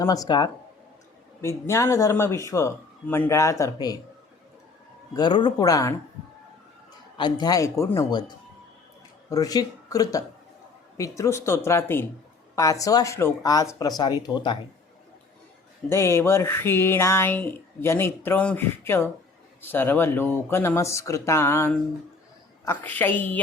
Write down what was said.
नमस्कार. विज्ञानधर्म विश्व मंडळातर्फे गरुड पुराण अध्याय 89, ऋषिकृत पितृस्तोत्रातील पाचवा श्लोक आज प्रसारित होत आहे. देवर्षीणाय जनित्रोंश्च सर्वलोकनमस्कृतान् अक्षय्य.